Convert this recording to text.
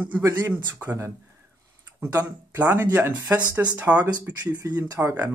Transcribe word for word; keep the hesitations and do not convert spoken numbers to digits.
Um überleben zu können. Und dann plane dir ein festes Tagesbudget für jeden Tag ein.